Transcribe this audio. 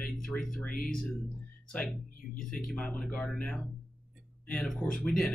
Made 3 threes, and it's like, you think you might want to guard her now? And, of course, we didn't.